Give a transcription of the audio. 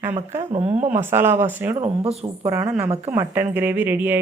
நமக்கு ரொம்ப மசாலா வாசனையோடு ரொம்ப சூப்பரான நமக்கு mutton gravy ready.